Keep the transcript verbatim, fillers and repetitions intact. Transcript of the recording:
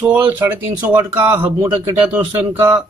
Soul साढ़े तीन सौ वाट का hub motor kit है दोस्तों इनका।